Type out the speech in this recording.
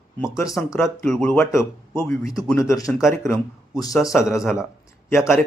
मकर संक्रांत तिळगुळ वाटप व विविध गुणदर्शन कार्यक्रम उत्साहात साजरा झाला. या.